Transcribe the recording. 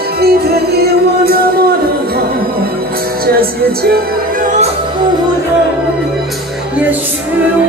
你对我那么的好，这些真的不懂。也许。